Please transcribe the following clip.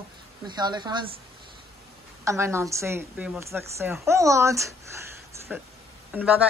The chaotic ones, I might not be able to like say a whole lot, but and about that.